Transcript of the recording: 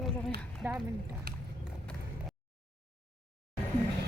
10 मिनिटं.